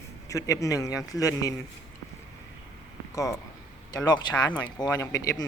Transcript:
ชุด F1 ยังเลือดนิน ก็ จะลอกช้าหน่อยเพราะว่ายังเป็น F1